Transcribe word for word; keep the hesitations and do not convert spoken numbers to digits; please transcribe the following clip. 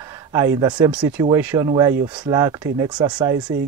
are in the same situation where you've slacked in exercising.